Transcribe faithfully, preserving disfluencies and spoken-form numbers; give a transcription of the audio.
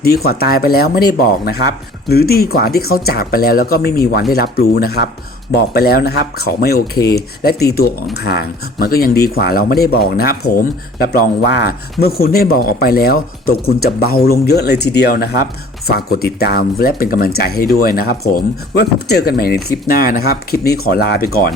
ดีกว่าตายไปแล้วไม่ได้บอกนะครับ หรือดีกว่าที่เขาจากไปแล้วแล้วก็ไม่มีวันได้รับรู้นะครับ บอกไปแล้วนะครับ เขาไม่โอเค และตีตัวออกห่าง มันก็ยังดีกว่าเราไม่ได้บอกนะครับผมรับรองว่าเมื่อคุณได้บอกออกไปแล้ว ตัวคุณจะเบาลงเยอะเลยทีเดียวนะครับ ฝากกดติดตามและเป็นกำลังใจให้ด้วยนะครับผมไว้พบเจอกันใหม่ในคลิปหน้านะครับ คลิปนี้ขอลาไปก่อน